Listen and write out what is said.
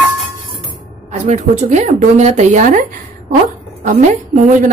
5 minute हो चुके हैं, अब डो मेरा तैयार है और अब मैं मोमोज बना।